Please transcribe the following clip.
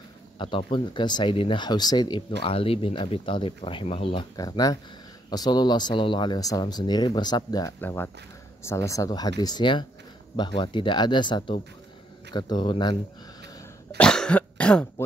Ataupun ke Sayyidina Husain ibnu Ali bin Abi Thalib rahimahullah, karena Rasulullah SAW sendiri bersabda lewat salah satu hadisnya bahwa tidak ada satu keturunan.